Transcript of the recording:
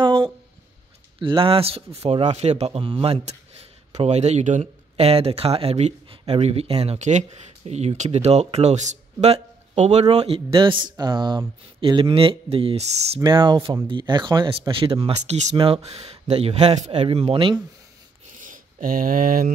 Lasts for roughly about a month, provided you don't air the car every weekend, okay? You keep the door closed. But overall, it does eliminate the smell from the aircon, especially the musky smell that you have every morning. And